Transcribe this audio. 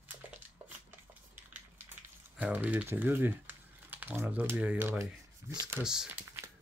Evo vidite, ljudi, ona dobija i ovaj Whiskas.